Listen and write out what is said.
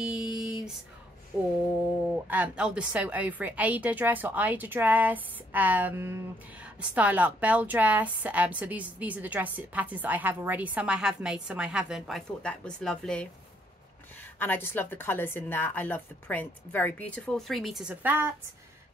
Or oh, the Sew Over It Ada dress or Ida dress, Stylearc Bell dress. So these are the dress patterns that I have already. Some I have made, some I haven't, but I thought that was lovely. And I just love the colours in that. I love the print. Very beautiful. 3 meters of that.